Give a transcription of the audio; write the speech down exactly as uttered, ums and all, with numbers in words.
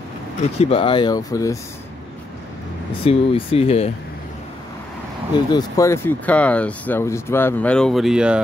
Let me keep an eye out for this. Let's see what we see here. There's, there's quite a few cars that were just driving right over the uh,